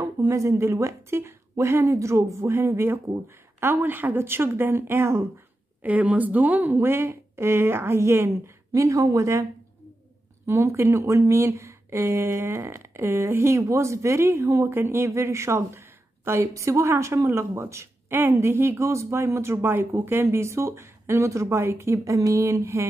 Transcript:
ومازن دلوقتي، وهاني drove، وهاني بيقود. أول حاجة shocked and ill، مصدوم وعيان. مين هو ده؟ ممكن نقول مين؟ He was very، هو كان إيه؟ Very shocked. طيب سيبوها عشان ما نلخبطش. And he goes by motorbike، وكان بيسوق ال motorbike، يبقى مين؟ هاني.